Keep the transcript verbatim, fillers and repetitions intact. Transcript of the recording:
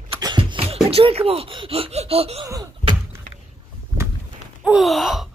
I drank them all. Oh.